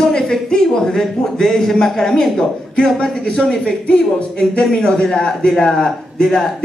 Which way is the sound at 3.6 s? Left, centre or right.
Left.